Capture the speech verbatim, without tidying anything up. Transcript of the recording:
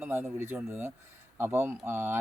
എന്നായിരുന്നു വിളിച്ചുകൊണ്ടിരുന്നത്. അപ്പം.